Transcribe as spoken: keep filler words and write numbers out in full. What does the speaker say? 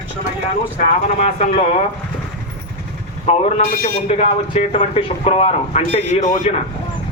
అయ్యాను. శ్రావణ మాసంలో పౌర్ణమికి ముందుగా వచ్చేటువంటి శుక్రవారం, అంటే ఈ రోజున.